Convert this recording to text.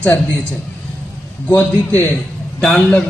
দিয়েছেন, গদিতে ডানলপ।